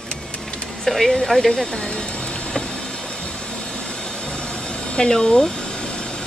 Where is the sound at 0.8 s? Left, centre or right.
Centre.